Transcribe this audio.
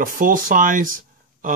A full-size